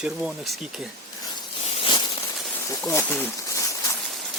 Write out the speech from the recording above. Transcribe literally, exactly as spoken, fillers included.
Червоних скільки. Покапаю.